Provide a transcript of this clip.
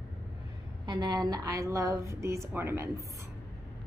And then I love these ornaments.